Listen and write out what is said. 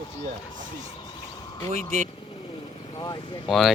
ওই দে। অনেক।